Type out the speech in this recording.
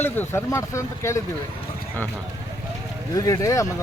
ಹೇಳಿದ್ವಿ, ಸರಿ ಮಾಡಿಸಿ ಅಂತ ಕೇಳಿದ್ದೀವಿ. ಹಾಂ ಹಾಂ. UGD ಆಮೇಲೆ.